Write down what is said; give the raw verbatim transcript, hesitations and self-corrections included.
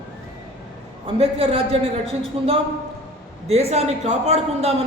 అంబేద్కర్ రాజ్యాన్ని రక్షించుకుందాం, దేశాన్ని కాపాడుకుందామని.